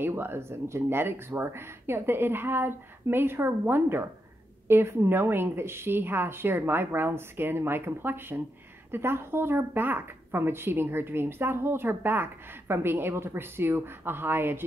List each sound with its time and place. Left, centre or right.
0.0 s a woman's voice: right